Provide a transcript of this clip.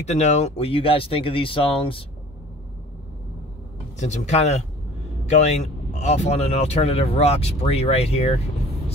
To know what you guys think of these songs, since I'm kind of going off on an alternative rock spree right here.